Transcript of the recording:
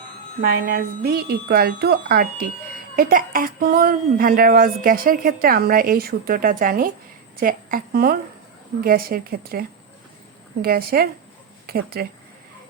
Minus B equal to RT. এটা 1 মোল van der Waals গ্যাসের ক্ষেত্রে আমরা এই সূত্রটা জানি যে 1 মোল গ্যাসের ক্ষেত্রে।